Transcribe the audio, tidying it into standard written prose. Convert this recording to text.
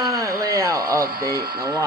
Layout update in a while.